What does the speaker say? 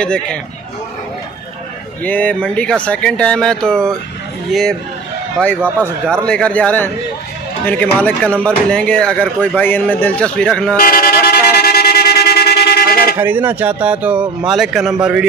ये देखें, ये मंडी का सेकंड टाइम है, तो ये भाई वापस घर लेकर जा रहे हैं। इनके मालिक का नंबर भी लेंगे, अगर कोई भाई इनमें दिलचस्पी रखना, अगर ख़रीदना चाहता है तो मालिक का नंबर वीडियो।